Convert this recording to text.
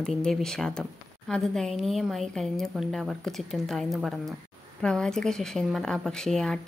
അതിന്റെ വിഷാദം. അത് ദയനീയമായി കരഞ്ഞുകൊണ്ട് അവർക്ക് ചുറ്റും താഴ്ന്നു പറന്നു. പ്രവാചക ശിഷ്യന്മാർ ആ പക്ഷിയെ ആട്ടി.